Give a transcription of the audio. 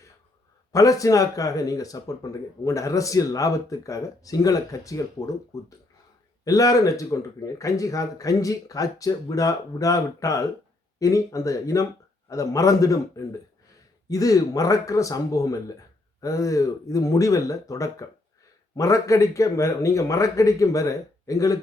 பலஸ்தீனாக்காக நீங்கள் சப்போர்ட் பண்ணுறீங்க. உங்களோட அரசியல் லாபத்துக்காக சிங்கள கட்சிகள் போடும் கூத்து. எல்லாரும் நினச்சி கொண்டிருக்கீங்க, கஞ்சி காய்ச்ச விடாவிட்டால் இனி அந்த இனம் அதை மறந்துடும் என்று. இது மறக்கிற சம்பவம் இல்லை. அதாவது இது முடிவல்ல, தொடக்கம். மறக்கடிக்க நீங்கள் மறக்கடிக்கும் வர எங்களுக்கு.